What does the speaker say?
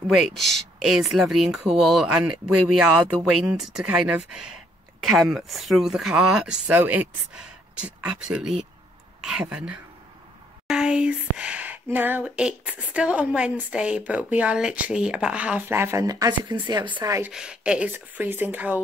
which is lovely and cool, and where we are, the wind to kind of come through the car, so it's just absolutely heaven. Guys, now it's still on Wednesday, but we are literally about 11:30. As you can see outside, it is freezing cold.